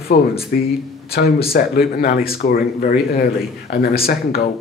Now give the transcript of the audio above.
Performance, the tone was set, Luke McNally scoring very early, and then a second goal.